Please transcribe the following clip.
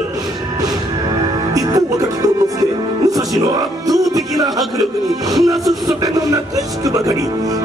一方、若き権之助、武蔵の圧倒的な迫力になすすべもなく引くばかり。